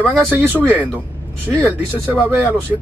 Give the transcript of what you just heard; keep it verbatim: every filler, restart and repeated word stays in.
¿Van a seguir subiendo? Sí, el diésel se va a ver a los siete.